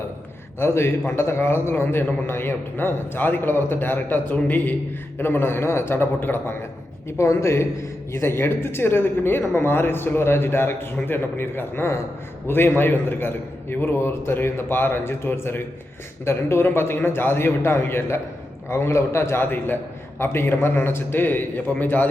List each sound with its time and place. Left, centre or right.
0.6 s a man's voice: left
7.2 s a man's voice: left
19.5 s speech: left